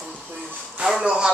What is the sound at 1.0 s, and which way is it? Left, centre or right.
Speech, centre.